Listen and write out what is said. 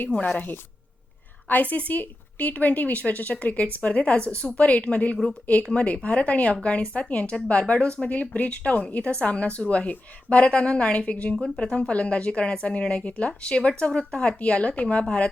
होणार आहे. ICC T20 विश्वचषक क्रिकेट स्पर्धेत आज सुपर 8मधील ग्रुप 1मध्ये भारत आणि अफगाणिस्तान यांच्यात बार्बाडोसमधील ब्रिज टाऊन इथं सामना सुरू आहे. भारतानं नाणेफेक जिंकून प्रथम फलंदाजी करण्याचा निर्णय घेतला. शेवटचं वृत्त हाती आलं तेव्हा भारत.